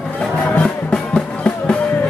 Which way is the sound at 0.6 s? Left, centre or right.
Left.